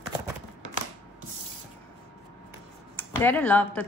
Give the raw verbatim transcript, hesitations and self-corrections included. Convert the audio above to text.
They're in love. The